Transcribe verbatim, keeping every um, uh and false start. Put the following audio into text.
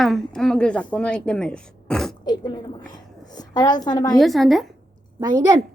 Ama göz hakkı, onu eklemeyiz. Eklemedim onu. Herhalde sana ben Niye sen de? Ben yedim.